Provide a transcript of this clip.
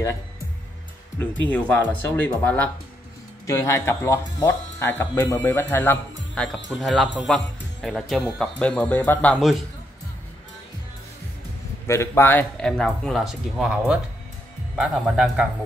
Đây. Đường tín hiệu vào là 6 ly và 35. Chơi hai cặp loa Bose, hai cặp BMB bass 25, hai cặp full 25 vân vân, hay là chơi một cặp BMB bass 30. Về được ba em, em nào cũng là sự kiện hoa hậu hết. Bác nào mình đang cần một.